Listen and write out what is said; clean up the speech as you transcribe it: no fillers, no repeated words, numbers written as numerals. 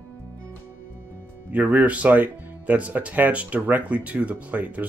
your rear sight that's attached directly to the plate. There's